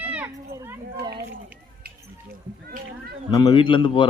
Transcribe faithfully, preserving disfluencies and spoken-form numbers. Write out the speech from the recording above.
நம்ம வீட்டிலேருந்து போகிற.